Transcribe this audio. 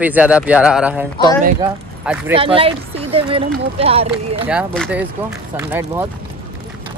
ज़्यादा प्यारा आ रहा है। तो मेगा आज ब्रेकफास्ट सनलाइट सीधे मेरे मुंह पे आ रही है। क्या बोलते हैं इसको, सनलाइट बहुत।